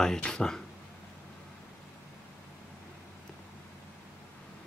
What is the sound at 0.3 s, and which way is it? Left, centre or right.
Speech, centre.